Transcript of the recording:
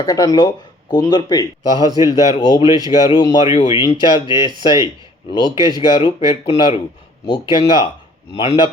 ప్రకటనలో కుందుర్పి తహసీల్దార్ ఓబులేష్ గారు మరియు ఇన్ఛార్జ్ ఎస్ఐ లోకేష్ గారు పేర్కొన్నారు. ముఖ్యంగా మండప.